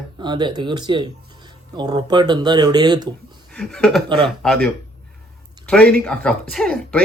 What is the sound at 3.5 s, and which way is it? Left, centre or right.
A man's voice, centre.